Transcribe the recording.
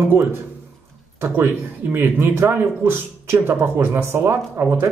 Гольд такой имеет нейтральный вкус, чем-то похож на салат, а вот